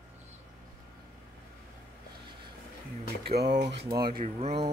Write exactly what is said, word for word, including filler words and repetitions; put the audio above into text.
Here we go, laundry room.